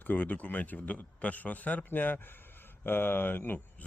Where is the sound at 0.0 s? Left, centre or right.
Left.